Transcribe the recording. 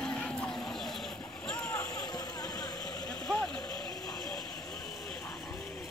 Hit the button.